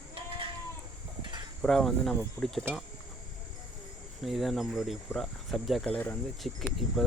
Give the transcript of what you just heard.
புறா வந்து நம்ம பிடிச்சிட்டோம். இதுதான் நம்மளுடைய புறா. சப்ஜா கலர் வந்து சிக்கு இப்போ.